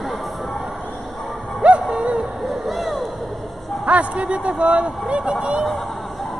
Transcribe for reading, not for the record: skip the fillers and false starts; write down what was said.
Husky beautiful.